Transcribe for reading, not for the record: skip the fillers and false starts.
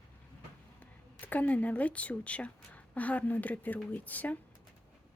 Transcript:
Тканина летюча, гарно драпірується.